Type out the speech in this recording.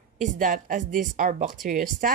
is that as these are bacteriostatic,